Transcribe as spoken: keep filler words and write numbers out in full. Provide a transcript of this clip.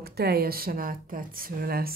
Teljesen áttetsző lesz.